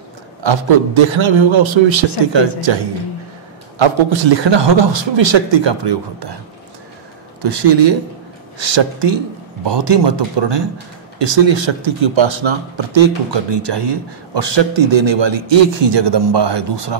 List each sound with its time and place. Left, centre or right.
0.4 s a man's voice: right
7.4 s a man's voice: right